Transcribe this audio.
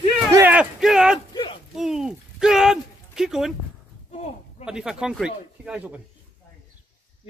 Yeah, get on! Ooh, get on! Keep going. Underneath that concrete. Keep your eyes open.